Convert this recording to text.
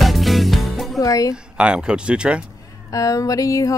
Who are you? Hi, I'm Coach Dutra. What do you